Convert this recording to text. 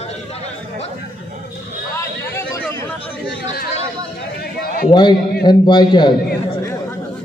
White and white.